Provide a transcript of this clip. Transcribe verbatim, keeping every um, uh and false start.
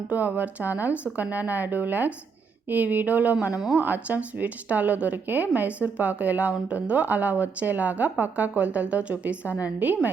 To our channel Sukanya Naidu vlogs. ఈ వీడియోలో మనము అచ్చం స్వీట్ స్టాల్లో దొరికే మైసూర్ పాకు ఎలా ఉంటుందో అలా వచ్చేలాగా పక్కా కొలతలతో చూపిస్తానండి.